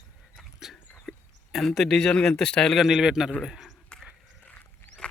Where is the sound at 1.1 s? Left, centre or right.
Centre.